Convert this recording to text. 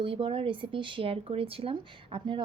দই বড়ার recipe share করেছিলাম, আপনারা।